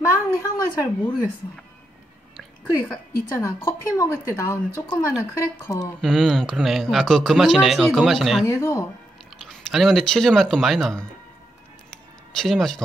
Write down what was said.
빵 향을 잘 모르겠어. 그 있잖아. 커피 먹을 때 나오는 조그마한 크래커. 그러네. 아, 그 맛이네. 그 너무 맛이네. 강해서. 아니, 근데 치즈 맛도 많이 나. 치즈 맛이 더.